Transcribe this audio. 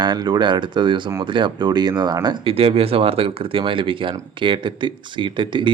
ചാനലിലൂടെ അടുത്ത ദിവസം മുതൽ അപ്ലോഡ് ചെയ്യുന്നതാണ്. വിദ്യാഭ്യാസ വാർത്തകൾ കൃത്യമായി ലഭിക്കാനും KTET, CTET,